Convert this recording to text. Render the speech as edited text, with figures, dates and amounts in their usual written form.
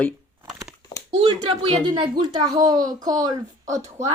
Ultra pojedynek, Ultra Call otchła.